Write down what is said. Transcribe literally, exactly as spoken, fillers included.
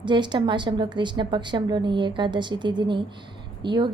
జ్యేష్ఠ మాసంలో కృష్ణ పక్షంలోని ఏకాదశి తిథిని యోగి.